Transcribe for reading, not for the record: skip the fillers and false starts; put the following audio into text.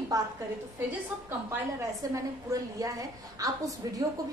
बात करें तो phases of compiler ऐसे मैंने पूरा लिया है, आप उस वीडियो को भी।